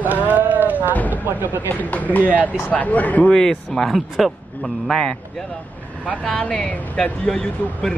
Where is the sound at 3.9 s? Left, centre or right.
Centre.